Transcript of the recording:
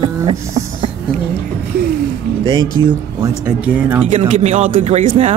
Thank you once again. You gonna give me all good grades now?